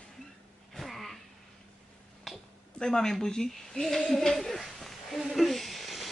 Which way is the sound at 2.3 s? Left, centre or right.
Centre.